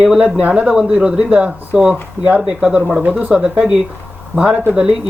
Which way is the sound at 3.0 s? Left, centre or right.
Centre.